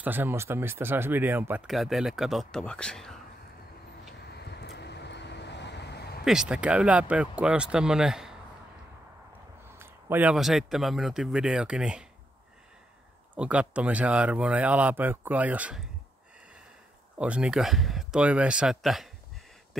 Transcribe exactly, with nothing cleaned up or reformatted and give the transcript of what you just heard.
Semmoista, mistä saisi videonpätkää teille katsottavaksi. Pistäkää yläpeukkua, jos tämmönen vajaava seitsemän minuutin videokin niin on kattomisen arvoinen, ja alapeukkua, jos olisi niinkö toiveissa, että